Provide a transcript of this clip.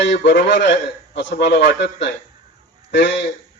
काही बरोबर आहे असं मला वाटत नाही. ते.